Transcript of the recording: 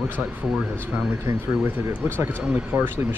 Looks like Ford has finally came through with it. It looks like it's only partially